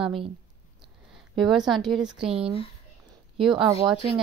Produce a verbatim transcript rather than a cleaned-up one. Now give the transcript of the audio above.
Ameen. Viewers, onto your screen, you are watching.